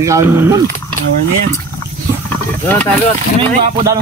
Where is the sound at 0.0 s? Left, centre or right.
Centre.